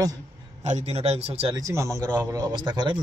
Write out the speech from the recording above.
ଆଜି ଦିନଟା ଏମିତି ସବୁ ଚାଲିଛି। ମାମାଙ୍କର ଅବସ୍ଥା ଖରାପ।